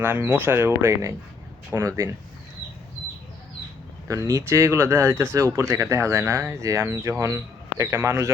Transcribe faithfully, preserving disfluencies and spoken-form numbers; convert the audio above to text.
আমি মশারি উড়াই নাই কোনোদিন। তো নিচে এগুলো দেখা যাইতেছে, উপর থেকে দেখা যায় না। যে আমি যখন একটা মানুষ।